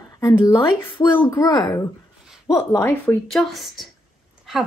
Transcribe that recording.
And life will grow. What life? We just have.